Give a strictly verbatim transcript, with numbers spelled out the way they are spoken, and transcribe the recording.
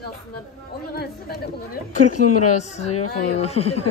Aslında onun aynısını ben de kullanıyorum. kırk numarası yok ama.